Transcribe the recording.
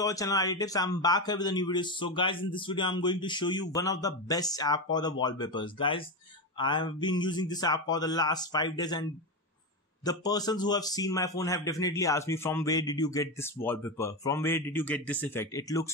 Our channel iTips. I'm back here with a new video. So guys, in this video I'm going to show you one of the best app for the wallpapers. Guys, I've been using this app for the last 5 days and the persons who have seen my phone have definitely asked me, from where did you get this wallpaper? From where did you get this effect? It looks